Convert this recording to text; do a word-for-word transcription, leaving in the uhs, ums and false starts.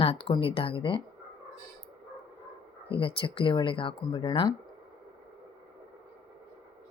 ನಾದ್ಕೊಂಡಿದ್ದಾಗಿದೆ. ಈಗ ಚಕ್ಲಿ ಒಳಗೆ ಹಾಕೊಂಡ್ಬಿಡೋಣ.